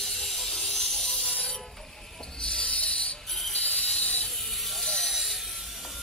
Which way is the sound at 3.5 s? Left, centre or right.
Left.